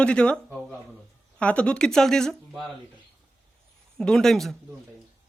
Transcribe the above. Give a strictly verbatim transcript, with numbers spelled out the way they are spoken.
होती तेव्हा? हो, गाभण होती. आता दूध किती चालते याचं? बारा लिटर. दोन टाईमचं? दोन टाइम.